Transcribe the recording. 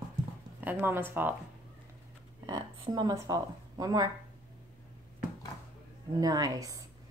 That's Mama's fault. That's Mama's fault. One more. Nice.